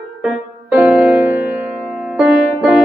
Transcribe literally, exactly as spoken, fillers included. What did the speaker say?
(no speech)